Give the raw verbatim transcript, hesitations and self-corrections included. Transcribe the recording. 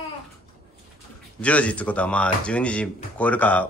じゅうじってことはまあじゅうにじ超えるか。